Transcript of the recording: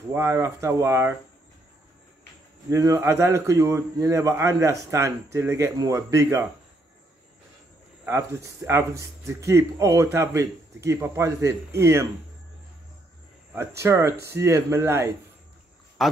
War after war. You know, as a likkle youth, you never understand till you get more bigger. I have to keep out of it, to keep a positive aim. A church saved my life.